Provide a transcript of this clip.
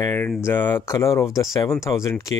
And the color of the 7000K